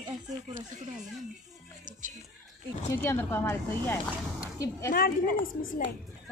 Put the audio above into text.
ऐसे को ऐसे को डालो ना। अच्छा। क्योंकि अंदर को हमारे सही आएगा कि मार दी मैंने इसमें सिलाई।